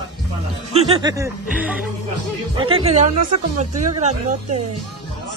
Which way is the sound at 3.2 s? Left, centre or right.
Right.